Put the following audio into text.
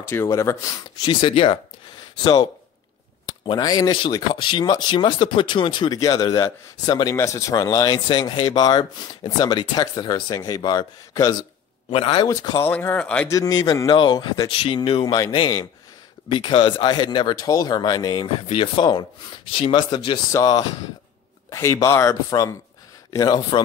To you or whatever? She said, yeah. So when I initially called, she must have put two and two together that somebody messaged her online saying, hey, Barb, and somebody texted her saying, hey, Barb, because when I was calling her, I didn't even know that she knew my name because I had never told her my name via phone. She must have just saw, hey, Barb, from, you know, from